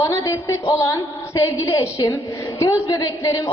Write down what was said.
Bana destek olan sevgili eşim, göz bebeklerim.